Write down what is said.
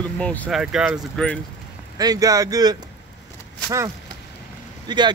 The Most High God is the greatest. Ain't God good? Huh? You got